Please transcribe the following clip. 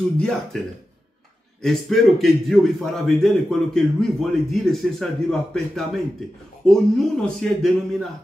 Studiatele. E spero che Dio vi farà vedere quello che Lui vuole dire senza dirlo apertamente. Ognuno si è denominato.